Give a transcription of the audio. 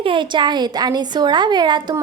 घ्यायच्या आहेत आणि 16 वेळा तुम्हाला.